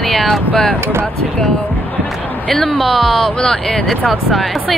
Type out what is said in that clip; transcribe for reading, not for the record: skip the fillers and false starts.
Out, but we're about to go in the mall. Well, not in, it's outside. Honestly,